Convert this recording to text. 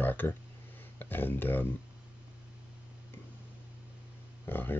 Tracker. And here.